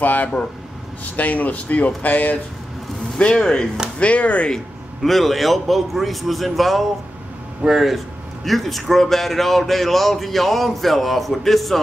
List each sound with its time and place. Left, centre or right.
0.0 s speech: left
3.3 s speech: centre
4.0 s speech: left
5.0 s a man's voice: centre